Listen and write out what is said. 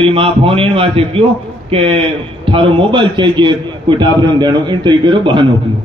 माँ फोन इण वास्ते कियो कि थारो मोबाइल चाहिए, कोई टाबरां ने देणो, इण तरीके रो बहानो कियो।